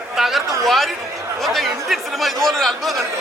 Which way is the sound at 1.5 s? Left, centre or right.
Centre.